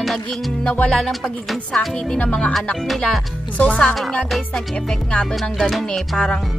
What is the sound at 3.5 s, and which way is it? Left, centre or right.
Speech, left.